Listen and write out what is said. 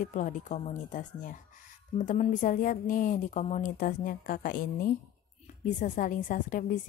Loh di komunitasnya. Teman-teman bisa lihat nih di komunitasnya kakak ini bisa saling subscribe di